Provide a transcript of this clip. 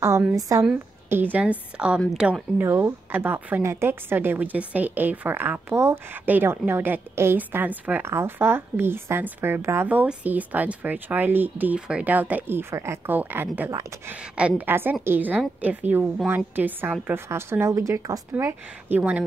Some agents don't know about phonetics, so they would just say A for apple. They don't know that A stands for alpha, B stands for bravo, C stands for Charlie, D for Delta, E for Echo, and the like. And as an agent, if you want to sound professional with your customer, you want to